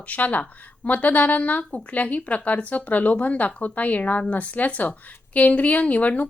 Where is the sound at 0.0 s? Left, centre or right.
Left.